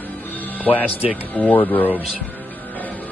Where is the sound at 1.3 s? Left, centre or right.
Left.